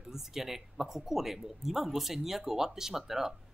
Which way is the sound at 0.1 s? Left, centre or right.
Centre.